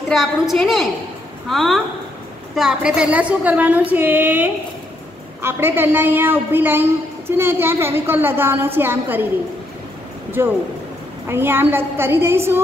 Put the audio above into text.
ચિત્ર આપણું છે ને? હા, તો આપણે પહેલાં શું કરવાનું છે? આપણે પહેલાં અહીંયા ઊભી લાઈન છે ને, ત્યાં ફેવિકોલ લગાવવાનો છે. આમ કરીને જો અહીંયા આમ કરી દઈશું.